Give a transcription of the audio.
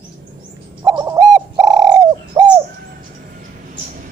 (no speech)